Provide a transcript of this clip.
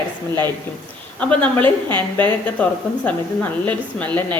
സ്മെല്ലായിരിക്കും. അപ്പോൾ നമ്മൾ ഹാൻഡ് ബാഗൊക്കെ തുറക്കുന്ന സമയത്ത് നല്ലൊരു സ്മെല്ല് തന്നെ.